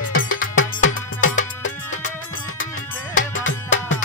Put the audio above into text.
যাইও না কামিনীপুরে লুটিবে ভান্ডার।